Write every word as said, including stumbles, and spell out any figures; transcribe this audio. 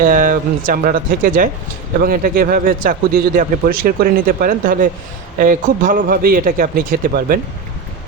চামড়াটা থেকে যায় এবং এটাকে এভাবে চাকু দিয়ে যদি আপনি পরিষ্কার করে নিতে পারেন তাহলে খুব ভালোভাবেই এটাকে আপনি খেতে পারবেন।